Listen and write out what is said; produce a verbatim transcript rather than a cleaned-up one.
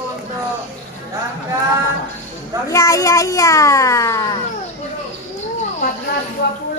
Iya, iya, iya. empat belas dua puluh.